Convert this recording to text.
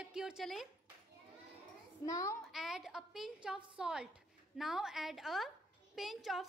की ओर चले। Now add a pinch of salt. Now add a pinch of